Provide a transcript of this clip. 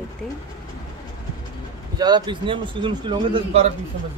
ज़्यादा पीस नहीं है, मुश्किल से मुश्किल होंगे 10-12 पीस है बस।